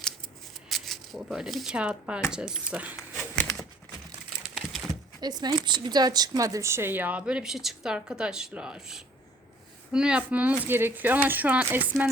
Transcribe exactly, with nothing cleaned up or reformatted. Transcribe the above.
Bu böyle bir kağıt parçası. Esmen hiçbir şey güzel çıkmadı bir şey ya. Böyle bir şey çıktı arkadaşlar. Bunu yapmamız gerekiyor ama şu an Esmen.